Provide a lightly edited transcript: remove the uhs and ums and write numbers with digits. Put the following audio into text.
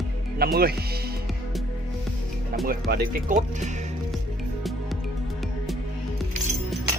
50 50 và đến cái cốt.